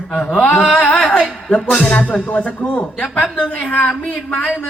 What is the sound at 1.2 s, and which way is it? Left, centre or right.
Speech, centre.